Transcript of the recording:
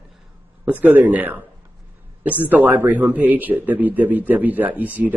Let's go there now. This is the library homepage at www.ecu.